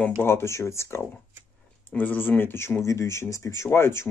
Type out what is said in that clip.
Вам багато чого цікавого. Ви зрозумієте, чому відаючі не співчувають, чому.